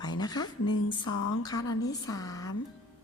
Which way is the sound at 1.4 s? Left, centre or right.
Centre.